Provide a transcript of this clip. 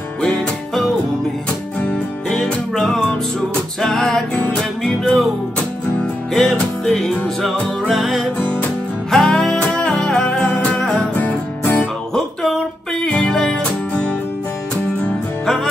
When you hold me in your arms so tight, you let me know everything's alright. I'm hooked on a feeling.